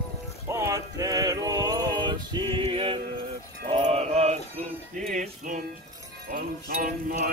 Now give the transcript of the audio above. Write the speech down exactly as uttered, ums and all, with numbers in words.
Πατερός Υιέ, παρά σου κτίσου, τον σώμα.